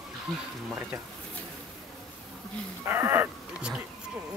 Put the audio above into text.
Marťa.